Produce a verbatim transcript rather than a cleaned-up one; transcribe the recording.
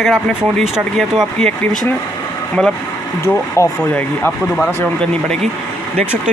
अगर आपने phone restart किया तो आपकी एक्टिवेशन मतलब जो ऑफ हो जाएगी, आपको दोबारा से ऑन करनी पड़ेगी। देख सकते हो।